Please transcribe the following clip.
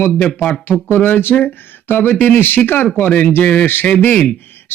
মধ্যে পার্থক্য রয়েছে। তবে তিনি স্বীকার করেন যে সেদিন।